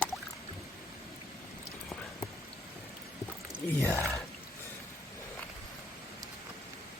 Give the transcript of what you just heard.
이야.